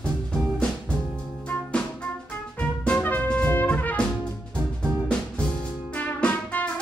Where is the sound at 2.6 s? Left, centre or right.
Centre.